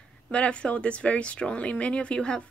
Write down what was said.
But I felt this very strongly. Many of you have